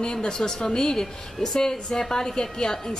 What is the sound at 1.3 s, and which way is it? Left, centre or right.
A woman's voice, centre.